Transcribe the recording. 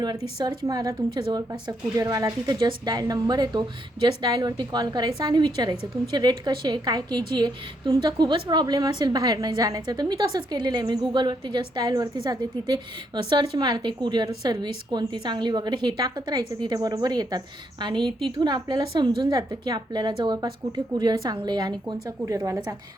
वरती सर्च मारा तुमच्या जवळपासचा कुरिअरवाला, तिथं just dial number येतो. जस्ट डायलवरती कॉल करायचा आणि विचारायचं तुमचे रेट कसे आहे, काय KG आहे. तुमचा खूपच प्रॉब्लेम असेल बाहेर नाही जाण्याचा, तर मी तसंच केलेलं आहे. मी गुगलवरती जस्ट डायलवरती जाते, तिथे सर्च मारते कुरिअर सर्व्हिस कोणती चांगली वगैरे, हे टाकत राहायचं, तिथे बरोबर येतात आणि तिथून आपल्याला समजून जातं की आपल्याला जवळपास कुठे कुरिअर चांगलं आहे आणि कोणचा कुरिअरवाला चांगला.